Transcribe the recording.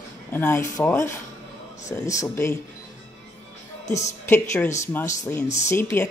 An A5. So this will be, this picture is mostly in sepia